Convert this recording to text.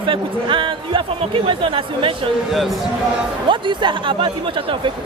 Equity, and you are from Okigwe Zone, as you mentioned. Yes. What do you say about Imo Chapter of Equity?